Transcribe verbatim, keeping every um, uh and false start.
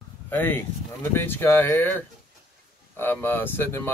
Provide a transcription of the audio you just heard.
Hey, I'm the beach guy here. I'm uh, sitting in my